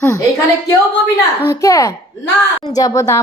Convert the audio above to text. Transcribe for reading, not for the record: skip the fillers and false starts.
এইখানে কেউ ববি না। কে? না। যাব।